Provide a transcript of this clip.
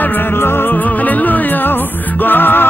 Hallelujah. God.